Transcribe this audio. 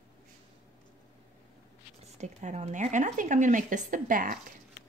Stick that on there. And I think I'm going to make this the back.